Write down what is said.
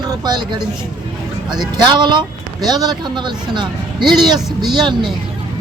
రూపాయలు గడించింది. అది కేవలం పేదలకు అందవలసిన పీడిఎస్ బియ్యాన్ని.